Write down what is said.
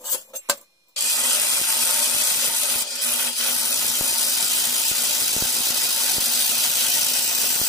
(no speech)